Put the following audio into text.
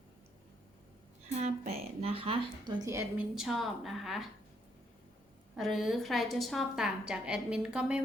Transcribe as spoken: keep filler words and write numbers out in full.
ห้าแปด นะคะ ตัวที่แอดมินชอบนะคะ หรือใครจะชอบต่างจากแอดมินก็ไม่